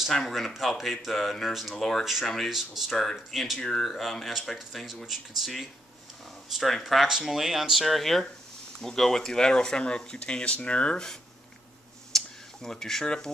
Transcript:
This time we're going to palpate the nerves in the lower extremities. We'll start anterior aspect of things in which you can see. Starting proximally on Sarah here, we'll go with the lateral femorocutaneous nerve. Lift your shirt up a